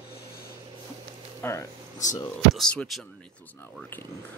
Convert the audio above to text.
Alright, so the switch underneath was not working.